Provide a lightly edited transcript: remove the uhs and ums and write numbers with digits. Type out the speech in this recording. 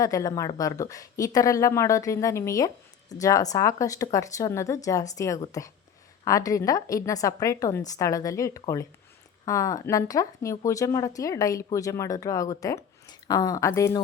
ಅದೆಲ್ಲ ಮಾಡಬಾರ್ದು. ಈ ಥರ ಎಲ್ಲ ಮಾಡೋದ್ರಿಂದ ನಿಮಗೆ ಸಾಕಷ್ಟು ಖರ್ಚು ಅನ್ನೋದು ಜಾಸ್ತಿ ಆಗುತ್ತೆ. ಆದ್ದರಿಂದ ಇದನ್ನ ಸಪ್ರೇಟ್ ಒಂದು ಸ್ಥಳದಲ್ಲಿ ಇಟ್ಕೊಳ್ಳಿ. ನಂತರ ನೀವು ಪೂಜೆ ಮಾಡೋತ್ತಿಗೆ ಡೈಲಿ ಪೂಜೆ ಮಾಡಿದ್ರೂ ಆಗುತ್ತೆ. ಅದೇನು.